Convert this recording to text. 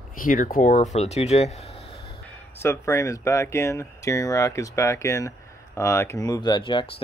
Heater core for the 2J. Subframe is back in. Steering rack is back in. I can move that jack.